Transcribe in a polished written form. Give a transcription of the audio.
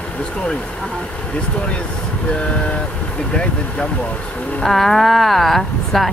The stories. The stories, the guys at Jambo House. Ah, it's not.